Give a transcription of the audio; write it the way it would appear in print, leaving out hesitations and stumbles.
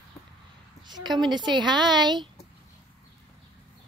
She's coming to say hi.